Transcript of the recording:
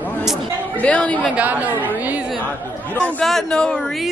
They don't even got no reason. You don't got no reason.